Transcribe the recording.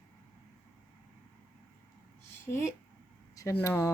Shi. Chano.